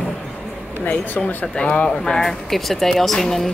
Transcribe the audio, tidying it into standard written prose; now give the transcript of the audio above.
Nee, zonder saté. Ah, oké. Maar kipsaté als in een